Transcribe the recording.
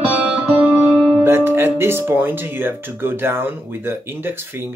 But at this point you have to go down with the index finger.